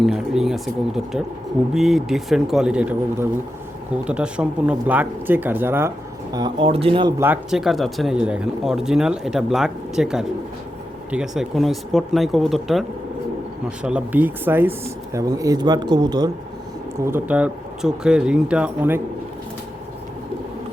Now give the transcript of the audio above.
Ring আছে কবুতরটার, খুবই different quality একটা কবুতর। এবং কবুতরটা সম্পূর্ণ ব্ল্যাক চেকার। যারা original black checker চাচ্ছেন, এই যে দেখেন অরিজিনাল এটা ব্ল্যাক চেকার, ঠিক আছে, কোনো স্পট নাই কবুতরটার। মার্শাল্লাহ বিগ সাইজ এবং এজবার্ড কবুতর। কবুতরটার চোখের রিংটা অনেক।